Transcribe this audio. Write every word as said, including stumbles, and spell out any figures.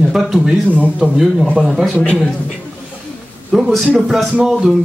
N'y a pas de tourisme, donc tant mieux, il n'y aura pas d'impact sur le tourisme. Donc aussi le placement de,